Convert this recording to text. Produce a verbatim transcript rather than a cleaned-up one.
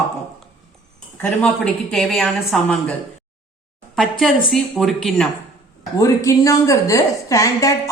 பார்ப்போம். கருமாப்பொடிக்கு தேவையான சாமான்கள்: பச்சரிசி ஒரு கிண்ணம். ஒரு கிண்ணங்கிறது ஸ்டாண்டர்ட்.